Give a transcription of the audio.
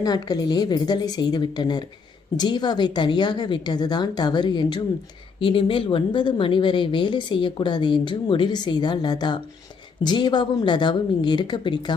நாட்களிலேயே விடுதலை செய்துவிட்டனர். ஜீவாவை தனியாக விட்டதுதான் தவறு என்றும் இனிமேல் 9 மணி வரை வேலை செய்யக்கூடாது என்றும் முடிவு செய்தாள் லதா. ஜீவாவும் லதாவும் இங்கு இருக்க பிடிக்காமல்.